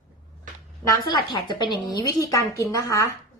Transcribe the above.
น้ำสลัดแขกจะเป็นอย่างนี้วิธีการกินนะคะ